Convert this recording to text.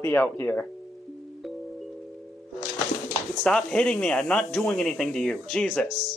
Be out here. Stop hitting me. I'm not doing anything to you. Jesus.